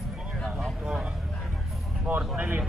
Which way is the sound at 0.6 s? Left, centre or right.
Centre.